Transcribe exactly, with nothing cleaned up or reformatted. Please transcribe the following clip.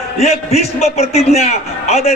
एक भीष्म प्रतिज्ञा आदर.